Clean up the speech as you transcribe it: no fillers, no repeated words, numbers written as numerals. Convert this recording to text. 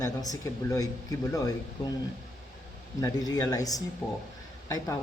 Itong si Quiboloy, kung nare-realize niyo po, ay.